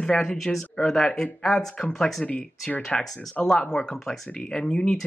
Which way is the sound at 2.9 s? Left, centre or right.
Centre.